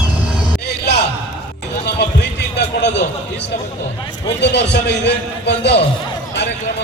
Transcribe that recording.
ಇಲ್ಲ, ಇದು ನಮ್ಮ ಪ್ರೀತಿಯಿಂದ ಕೊಡೋದು, ಇಸ್ಕೋಬೇಕು. ಮುಂದಿನ ವರ್ಷನೂ ಇದೆ ಬಂದು ಕಾರ್ಯಕ್ರಮ.